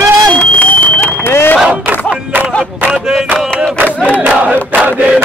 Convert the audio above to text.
بسم الله ابتدينا، بسم الله ابتدينا.